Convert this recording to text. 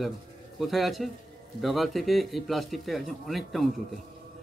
কোথায় আছে? ডগা থেকে এই প্লাস্টিকটা আছে অনেকটা উঁচুতে।